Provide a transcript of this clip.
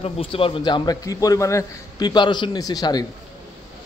আপনি বুঝতে পারবেন যে আমরা কি পরিমাণে প্রিপারেশন নিচ্ছি শাড়ির।